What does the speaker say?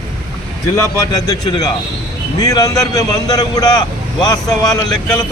జిల్లా పార్టీ అధ్యక్షుడిగా మీరందరూ, మేము అందరం కూడా వాస్తవాల లెక్కలతో.